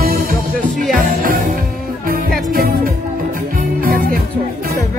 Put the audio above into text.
Donc je suis à mon quatrième tour. Quatrième tour.